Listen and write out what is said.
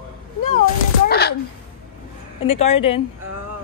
No, in the garden. In the garden.